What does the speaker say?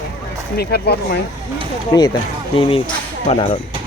มีแคทวอล์กไหม มีแต่มี ว่าหน้ารถ